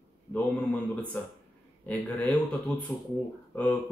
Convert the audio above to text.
Domnul Mândruță, e greu tătuțul cu